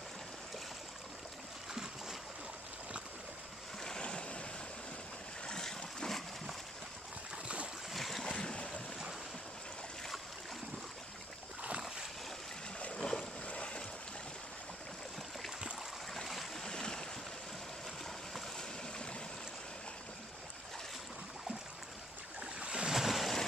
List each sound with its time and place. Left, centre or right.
1.7 s boat: centre
4.0 s vehicle: left
5.5 s a sound: centre
6.0 s splash: centre
7.4 s boat: right
7.9 s boat: centre
12.7 s boat: left
13.0 s boat: centre
13.5 s boat: left
16.3 s stream: centre
16.6 s boat: centre
22.6 s waves: right
22.8 s waves: centre